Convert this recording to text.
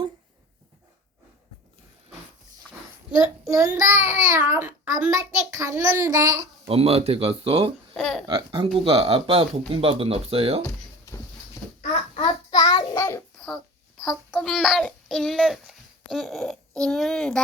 눈다에 엄마한테 갔는데. 엄마한테 갔어? 응. 아, 한국아, 아빠 볶음밥은 없어요? 아빠는 볶음밥 있는데.